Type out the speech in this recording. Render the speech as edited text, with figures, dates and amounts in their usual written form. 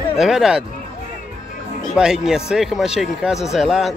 É verdade. Barriguinha seca, mas chega em casa, zelar.